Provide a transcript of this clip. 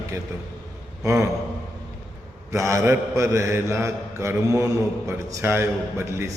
કહેતો, પણ પ્રારબ્ધ પર રહેલા કર્મોનો પડછાયો બદલી.